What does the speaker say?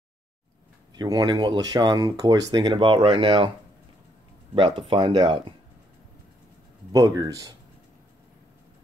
If you're wondering what LeSean McCoy's thinking about right now, about to find out. Boogers.